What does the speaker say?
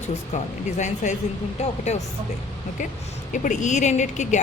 చూసుకోవాలి. Design size ఇంత ఉంటే ఒకటే వస్తుంది. ఓకే, ఇప్పుడు ఈ రెండింటికి గ్యాప్.